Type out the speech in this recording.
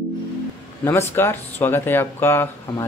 नमस्कार, स्वागत है आपका हमारे।